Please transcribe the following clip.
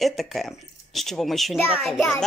этакое, с чего мы еще не готовили, да?